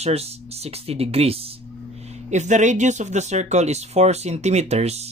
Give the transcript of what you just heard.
Measures 60 degrees. If the radius of the circle is 4 centimeters,